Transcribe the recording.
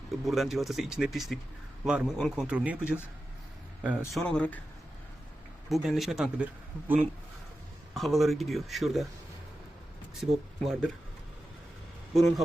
Buradan civatası içinde pislik var mı? Onun kontrolünü yapacağız. Son olarak bu genleşme tankıdır. Bunun havaları gidiyor. Şurada sibop vardır. Bunun